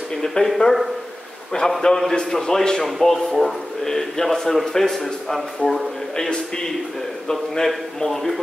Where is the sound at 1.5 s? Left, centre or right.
Left.